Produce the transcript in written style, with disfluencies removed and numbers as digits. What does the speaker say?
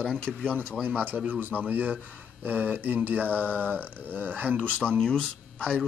که بیان. اتفاقا این مطلبی روزنامه India هندوستان نیوز.